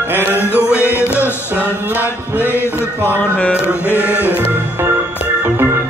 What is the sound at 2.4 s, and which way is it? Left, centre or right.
Music, left.